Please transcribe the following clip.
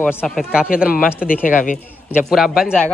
और सफ़ेद, काफ़ी अंदर मस्त दिखेगा अभी जब पूरा बन जाएगा।